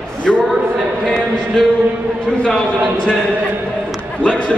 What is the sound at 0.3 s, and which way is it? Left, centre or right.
Speech, centre.